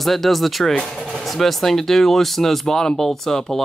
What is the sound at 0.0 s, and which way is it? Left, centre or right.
Speech, centre.